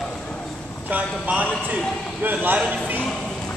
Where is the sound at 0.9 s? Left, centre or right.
Right.